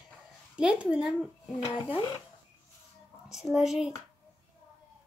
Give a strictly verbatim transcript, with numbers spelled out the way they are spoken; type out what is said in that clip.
Для этого нам надо сложить.